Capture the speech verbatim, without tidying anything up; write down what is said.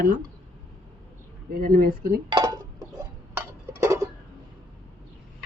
అన్నం వేడన్నం వేసుకుని.